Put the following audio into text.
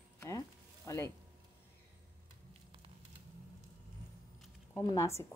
Né? Olha aí. Como nasce.